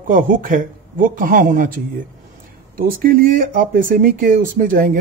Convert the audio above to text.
का हुक है वो कहाँ होना चाहिए। तो उसके लिए आप SME के उसमें जाएंगे।